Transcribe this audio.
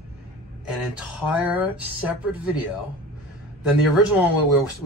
An entire separate video than the original one we